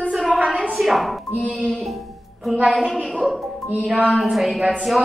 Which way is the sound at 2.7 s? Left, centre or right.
Centre.